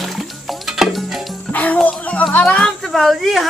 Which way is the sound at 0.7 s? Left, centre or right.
Centre.